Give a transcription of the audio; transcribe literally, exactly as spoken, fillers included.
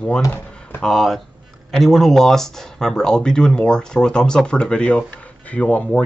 One. Uh, anyone who lost, remember, I'll be doing more. Throw a thumbs up for the video if you want more.